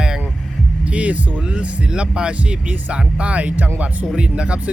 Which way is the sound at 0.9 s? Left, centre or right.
Right.